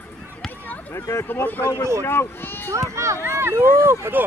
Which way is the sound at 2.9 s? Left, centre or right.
Right.